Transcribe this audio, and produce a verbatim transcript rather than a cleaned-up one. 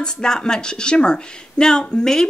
That much shimmer. Now, maybe